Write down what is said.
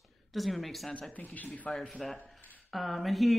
Doesn't even make sense. I think he should be fired for that. And he